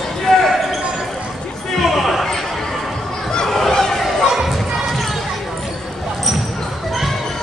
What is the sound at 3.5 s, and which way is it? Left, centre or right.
Chatter, centre.